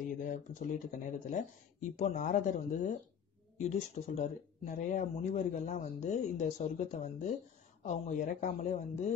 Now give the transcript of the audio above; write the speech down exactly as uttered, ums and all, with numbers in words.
செய்யுது அப்படின்னு சொல்லிட்டு இருக்க நேரத்தில் இப்போ நாரதர் வந்து யுதிஷ்டிரர் சொல்கிறாரு, நிறைய முனிவர்கள்லாம் வந்து இந்த சொர்க்கத்தை வந்து அவங்க இறக்காமலே வந்து.